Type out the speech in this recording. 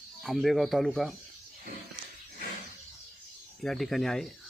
आंबेगाव तालुका या ठिकाणी आहे.